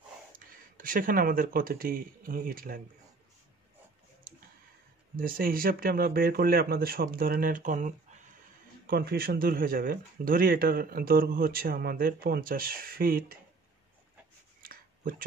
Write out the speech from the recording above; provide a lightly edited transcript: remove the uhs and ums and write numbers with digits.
তো সেখানে আমাদের কতটি ইট লাগবে? সেই হিসাবটি আমরা বের করলে আপনাদের সব ধরনের কনফিউশন দূর হয়ে যাবে। ধরি এটার দৈর্ঘ্য হচ্ছে আমাদের 50 ফিট, উচ্চ।